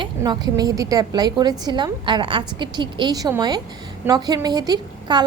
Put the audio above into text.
নখে মেহেদিটা অ্যাপ্লাই করেছিলাম। আর আজকে ঠিক এই সময়ে নখের মেহেদির কালার।